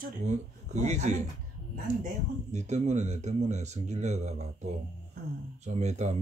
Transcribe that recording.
뭐, 그기지. 나는 내 혼. 니 때문에 내 때문에 성질 내다가 또 좀 이따.